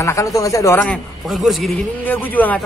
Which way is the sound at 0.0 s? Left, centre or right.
Centre.